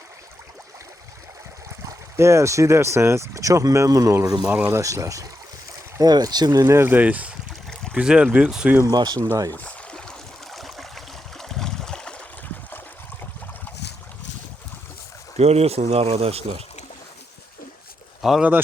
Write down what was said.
Eğer şey derseniz çok memnun olurum arkadaşlar. Evet, şimdi neredeyiz? Güzel bir suyun başındayız. Görüyorsunuz arkadaşlar. Arkadaş.